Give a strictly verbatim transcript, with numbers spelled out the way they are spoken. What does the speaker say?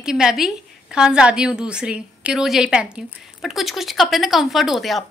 कि मैं भी खानजादी हूँ दूसरी, कि रोज़ यही पहनती हूँ, बट कुछ कुछ कपड़े ना कंफर्ट होते हैं। आप।